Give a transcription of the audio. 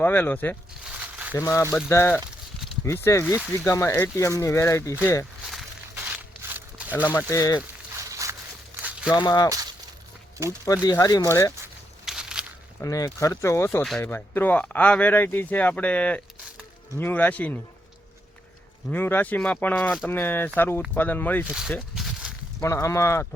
વાવેલો છે, જેમાં બધા 20એ 20 વીઘામાં એટીએમની વેરાયટી છે. એટલા માટે જો આમાં ઉત્પત્તિ સારી મળે અને ખર્ચો ઓછો થાય ભાઈ. મિત્રો, આ વેરાયટી છે આપણે ન્યૂ રાશિની. ન્યૂ રાશિમાં પણ તમને સારું ઉત્પાદન મળી શકશે, પણ આમાં.